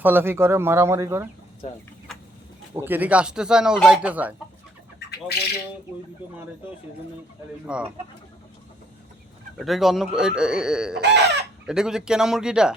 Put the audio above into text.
লাফালাফি করে, মারামারি করে। ও কি এদিকে আসতে চায় না ও যাইতে চায়? ওই দুটো মারে তো সেজন্য। হ্যাঁ। এটা কি অন্য, এটা কি যে কেনা মুরগিটা?